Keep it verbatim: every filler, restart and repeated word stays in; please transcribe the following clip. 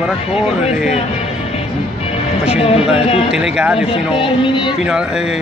A correre, facendo tutte le gare fino, fino a, eh,